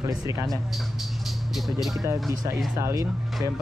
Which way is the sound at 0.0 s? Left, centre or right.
Right.